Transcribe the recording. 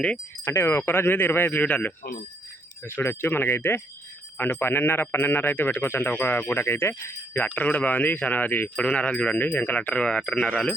అంటే ఒక రోజు మీద 25 లీటర్లు. అవును. చూడొచ్చు మనకైతే. అండ్ 12.5 12.5 అయితే పెట్టుకోవచ్చు అంట ఒక పూటకైతే. ఇది అట్టర్ కూడా బాగుంది చాలా. అది పొడుగు నరాలు చూడండి, ఇంకా అట్టర్ నరాలు.